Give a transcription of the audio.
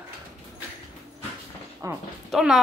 Տոնա։